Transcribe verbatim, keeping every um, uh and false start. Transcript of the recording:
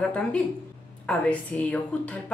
También. A ver si os gusta el